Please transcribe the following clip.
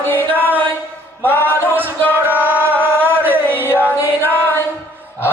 আঙিনায়, মানুষ গড়ার এই আঙিনায়।